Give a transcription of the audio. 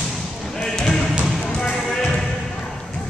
Hey, dude, come back over here.